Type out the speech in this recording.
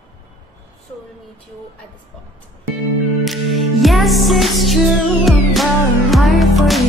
So we'll meet you at the spot. Yes, it's true, I'm falling hard for you.